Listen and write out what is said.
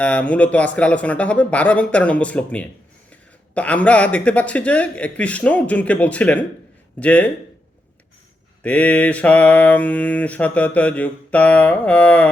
মূলত আজকের আলোচনাটা হবে 12 এবং 13 নম্বর শ্লোক নিয়ে। তো আমরা দেখতে পাচ্ছি যে কৃষ্ণ অর্জুনকে বলছিলেন যে তেষাম সততযুক্তা।